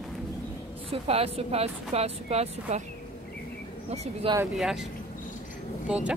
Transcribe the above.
Süper süper süper süper süper. Nasıl güzel bir yer. Mutlu olacak.